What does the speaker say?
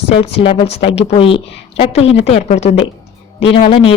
Cells levels తగ్గిపోయి రక్తహీనత ఏర్పడుతుంది. దీనివల్ల.